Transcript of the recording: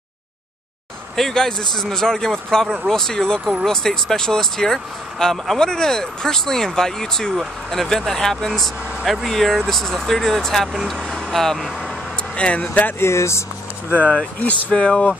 Hey you guys, this is Nazar again with Provident Real Estate, your local real estate specialist here. I wanted to personally invite you to an event that happens every year. This is the third year that's happened, and that is the Eastvale.